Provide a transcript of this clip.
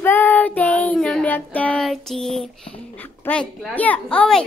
Birthday, number 13. But yeah, oh wait.